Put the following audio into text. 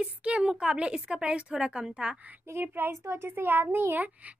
इसके मुकाबले इसका प्राइस थोड़ा कम था, लेकिन प्राइस तो अच्छे से याद नहीं है।